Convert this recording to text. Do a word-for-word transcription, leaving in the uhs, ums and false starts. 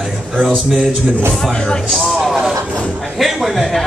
Or else management will fire us. I hate when that happens.